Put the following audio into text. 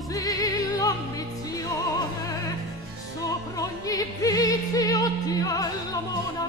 L'ambizione sopra ogni vizio ti alla.